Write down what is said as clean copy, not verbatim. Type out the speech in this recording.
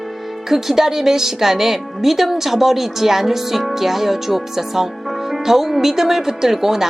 그 기다림의 시간에 믿음 저버리지 않을 수 있게 하여 주옵소서. 더욱 믿음을 붙들고.